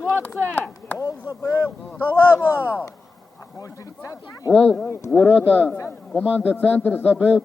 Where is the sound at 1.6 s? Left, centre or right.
Left.